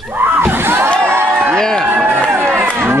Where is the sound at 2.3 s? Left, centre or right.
Right.